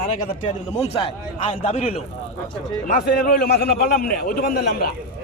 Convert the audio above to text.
1000 টাকা দিবেন তো মন চায় আইন দাবি রইলো, মাছ এনে রইলো, মাছ আমরা পারলাম না, ওই দোকানদার আমরা।